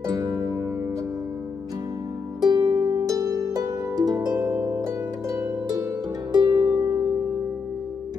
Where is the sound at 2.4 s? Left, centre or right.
Right.